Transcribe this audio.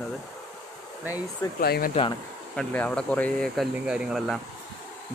Nice ക്ലൈമറ്റാണ് കണ്ടില്ലേ. അവിടെ കുറേ കല്ലും കാര്യങ്ങളെല്ലാം.